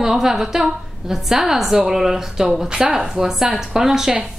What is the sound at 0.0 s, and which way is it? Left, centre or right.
A woman's voice, centre.